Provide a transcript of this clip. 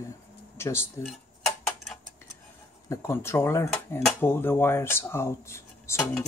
Just the controller and pull the wires out. So in